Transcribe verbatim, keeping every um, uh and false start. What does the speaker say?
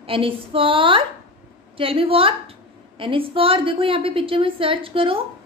N is for, tell me what? N is for, देखो यहाँ पे पिक्चर में सर्च करो।